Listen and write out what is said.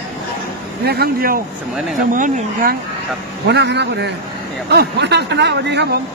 แพ้ครั้งเดียว เสมอหนึ่ง เสมอหนึ่งครั้ง ครับ หัวหน้าคณะคนไหน นี่ครับ เออหัวหน้าคณะสวัสดีครับผม